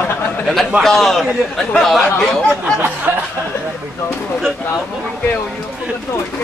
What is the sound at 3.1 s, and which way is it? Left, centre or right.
Speech, right.